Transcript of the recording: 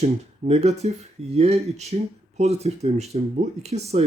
Negatif, y için pozitif demiştim. Bu iki sayı.